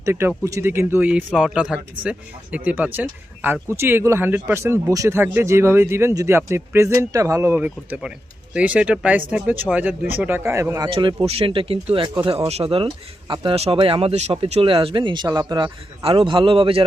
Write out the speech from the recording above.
প্রত্যেকটা কুচিতে কিন্তু এই ফ্লাওয়ারটা থাকতেছে, দেখতে পাচ্ছেন। আর কুচি এগুলো 100% বসে থাকবে যেভাবে দিবেন, যদি আপনি প্রেজেন্টটা ভালোভাবে করতে পারেন। তো এই শাড়িটার প্রাইস থাকবে 6200 টাকা এবং আঁচলের পোর্শনটা কিন্তু এক কথায় অসাধারণ। আপনারা সবাই আমাদের শপে চলে আসবেন, ইনশাল্লাহ আপনারা আরও ভালোভাবে যারা।